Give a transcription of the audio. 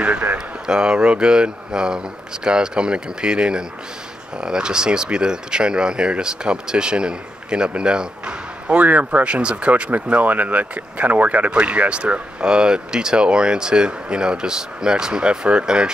Today? Real good. Guys coming and competing, and that just seems to be the trend around here, just competition and getting up and down. What were your impressions of Coach McMillan and the kind of workout he put you guys through? Detail-oriented, you know, just maximum effort, energy.